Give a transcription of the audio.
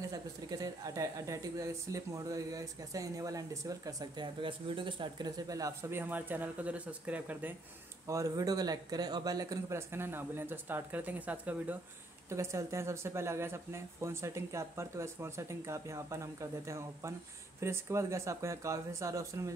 आप इस तरीके से adaptive sleep mode कैसे enable and disable कर सकते हैं। तो गाइस वीडियो को स्टार्ट करने से पहले आप सभी हमारे चैनल को जरूर सब्सक्राइब कर दें और वीडियो को लाइक करें और बेल आइकन को प्रेस करना ना भूलें। तो स्टार्ट करते हैं आज का वीडियो। तो गाइस चलते हैं सबसे पहले गाइस अपने फ़ोन सेटिंग के ऐप पर। तो guys phone setting का ऐप यहाँ पर हम कर देते हैं ओपन। फिर इसके बाद गाइस आपको यहाँ काफ़ी सारे ऑप्शन मिल।